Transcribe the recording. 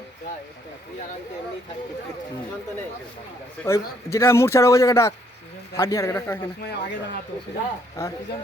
ওই যেটা মূর্ছা রোগ জায়গা ডাক, হাত নিয়ে ডাক এখানে। হ্যাঁ।